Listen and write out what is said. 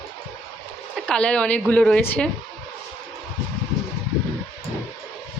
Colour অনেকগুলো রয়েছে।